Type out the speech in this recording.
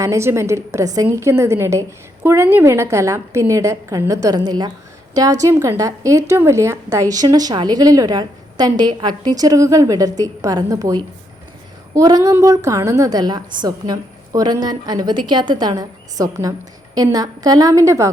മാനേജ്മെന്റിൽ പ്രസംഗിക്കുന്നതിനിടെ കുഴഞ്ഞു വീണ കലാം പിന്നീട് കണ്ണു തുറന്നില്ല. രാജ്യം കണ്ട ഏറ്റവും വലിയ ധൈഷണശാലികളിലൊരാൾ തന്റെ അഗ്നിച്ചിറകുകൾ വിടർത്തി പറന്നുപോയി. ഉറങ്ങുമ്പോൾ കാണുന്നതല്ല സ്വപ്നം, ഉറങ്ങാൻ അനുവദിക്കാത്തതാണ് സ്വപ്നം എന്ന കലാമിന്റെ.